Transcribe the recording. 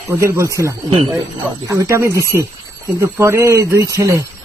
ওদের বলছিলাম, ওইটা আমি দিছি, কিন্তু পরে এই দুই ছেলে।